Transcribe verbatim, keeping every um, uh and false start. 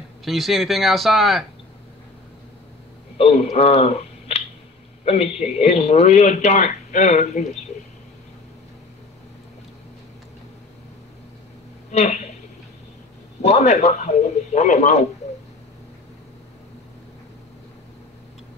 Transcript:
Can you see anything outside? Oh, uh, let me see. It's real dark. Uh, let me see. Uh, well, I'm at my, let me see. I'm at my own.